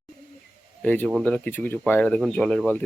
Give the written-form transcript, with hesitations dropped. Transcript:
এই যে বন্ধুরা, কিছু কিছু পায়রা দেখুন জলের বালতি।